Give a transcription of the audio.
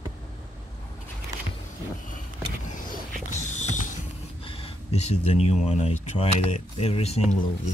This is the new one. I tried it, every single of